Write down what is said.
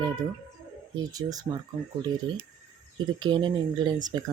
ಈ ಜ್ಯೂಸ್ ಮಾಡ್ಕೊಂಡು ಕುಡೀರಿ. ಇದಕ್ಕೆ ಏನೇನು ಇಂಗ್ರೀಡಿಯೆಂಟ್ಸ್ ಬೇಕು.